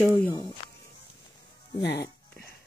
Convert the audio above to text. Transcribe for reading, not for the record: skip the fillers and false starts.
Show y'all that.